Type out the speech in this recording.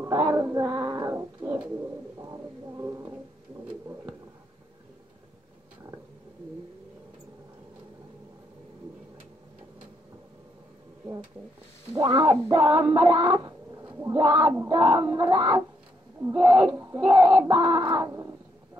Пързалки. Дядо Мраз, дядо Мраз, де се бавиш?